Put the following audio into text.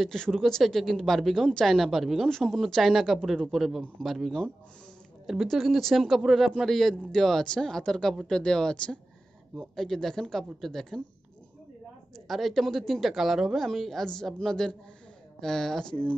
এটা শুরু করছে। এটা কিন্তু Barbie gown, China Barbie gown, সম্পূর্ণ চায়না কাপড়ের উপরে বারবি গাউন। এর ভিতরে কিন্তু সেম কাপড়ের আপনার ইয়ে দেওয়া আছে, আতার কাপড়টা দেওয়া আছে। এবং এই যে দেখেন কাপড়টা দেখেন, আর এটার মধ্যে তিনটা কালার হবে। আমি আজ আপনাদের